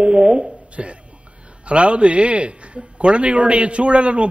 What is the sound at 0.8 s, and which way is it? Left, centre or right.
A man's voice, right.